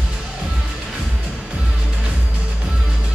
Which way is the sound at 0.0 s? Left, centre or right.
Centre.